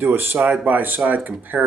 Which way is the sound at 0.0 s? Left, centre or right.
Right.